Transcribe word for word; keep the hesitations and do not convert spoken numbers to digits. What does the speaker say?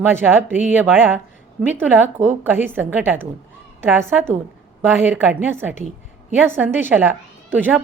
माझ्या प्रिय बाळा, मी तुला खूप काही संकटातून, त्रासातून बाहेर काढण्यासाठी या संदेशाला तुझ्या.